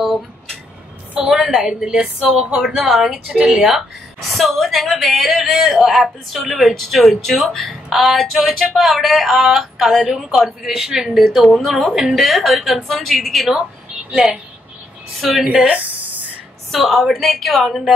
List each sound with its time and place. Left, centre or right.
1.2 s a woman's voice: centre
4.4 s a woman's voice: centre
11.1 s speech: centre
14.1 s a woman's voice: centre
15.8 s a sound: right
16.7 s speech: centre